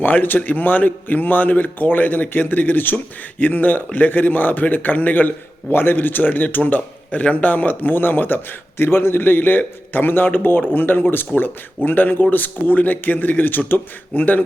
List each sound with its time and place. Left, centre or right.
0.0 s a man's voice: left